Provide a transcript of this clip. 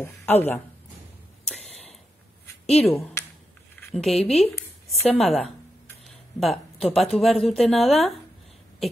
Hau da, 3 gehi 2 zenbat da? Ba, topatu behar dutena da.